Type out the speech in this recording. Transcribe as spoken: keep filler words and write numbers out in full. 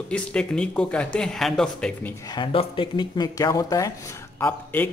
इस टेक्निक को कहते हैं hand off technique. Hand off technique में क्या होता है, आप एक